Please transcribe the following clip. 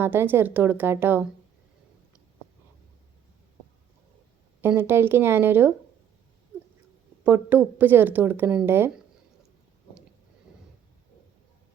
മാത്രം ചേർത്ത് കൊടുക്കാം കേട്ടോ. എന്നിട്ട് അതിലേക്ക് ഞാനൊരു പൊട്ട് ഉപ്പ് ചേർത്ത് കൊടുക്കുന്നുണ്ട്.